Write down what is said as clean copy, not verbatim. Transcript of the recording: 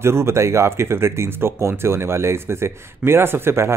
जरूर बताइएगा आपके फेवरेट 3 स्टॉक कौन से होने वाले हैं इसमें से। मेरा सबसे पहला